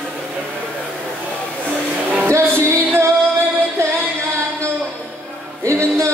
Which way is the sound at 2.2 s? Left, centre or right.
Right.